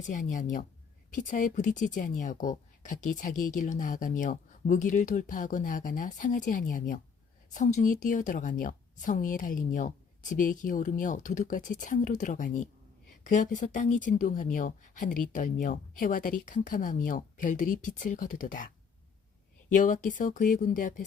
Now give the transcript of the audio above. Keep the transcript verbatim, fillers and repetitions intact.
아니하며 피차에 부딪히지 아니하고 각기 자기의 길로 나아가며 무기를 돌파하고 나아가나 상하지 아니하며 성중에 뛰어들어가며 성 위에 달리며 집에 기어오르며 도둑같이 창으로 들어가니 그 앞에서 땅이 진동하며 하늘이 떨며 해와 달이 캄캄하며 별들이 빛을 거두도다. 여호와께서 그의 군대 앞에서.